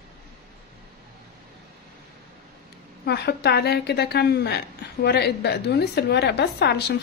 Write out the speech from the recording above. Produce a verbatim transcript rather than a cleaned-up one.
وهحط عليها كده كام ورقة بقدونس، الورق بس علشان.